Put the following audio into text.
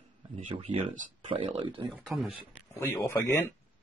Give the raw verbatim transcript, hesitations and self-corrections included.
And as you'll hear, it's pretty loud. And I'll turn this light off again.